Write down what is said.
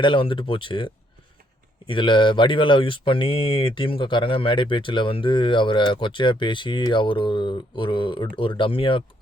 இடையில வந்துட்டு போச்சு. இதில் வடிவேலை யூஸ் பண்ணி திமுக காரங்க மேடை பேச்சில் வந்து அவரை கொச்சையாக பேசி அவர் ஒரு ஒரு டம்மியாக.